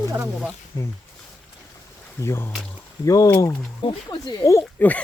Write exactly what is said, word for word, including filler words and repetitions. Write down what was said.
자란 거 봐. 응. 이야, 이야. 우리 거지? 오! 여기.